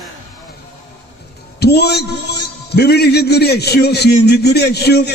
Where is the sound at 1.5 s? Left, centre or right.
Left.